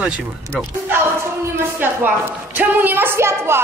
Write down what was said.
Lecimy, go. Stało, czemu nie ma światła? Czemu nie ma światła?